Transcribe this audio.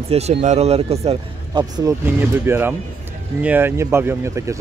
Ja się na rollercoaster absolutnie nie wybieram. Nie bawią mnie takie rzeczy.